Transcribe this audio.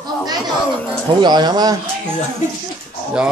Thu rồi hả má? Rồi.